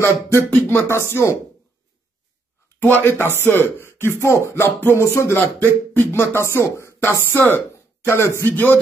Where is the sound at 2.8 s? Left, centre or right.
Left.